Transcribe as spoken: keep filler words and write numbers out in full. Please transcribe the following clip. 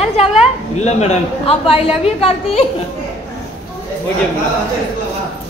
Marriage ஆகல? இல்லை madam. அப்ப I love you Karthi. Okay madam.